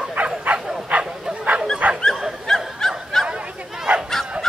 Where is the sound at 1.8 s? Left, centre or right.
Right.